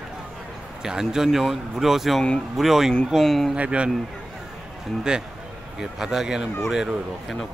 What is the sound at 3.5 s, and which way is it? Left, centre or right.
Speech, centre.